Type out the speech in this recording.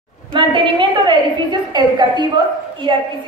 Mantenimiento de edificios educativos y adquisición.